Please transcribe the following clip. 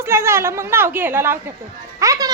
उचलाय जायला मग नाव घ्यायला लावतात. आहे का?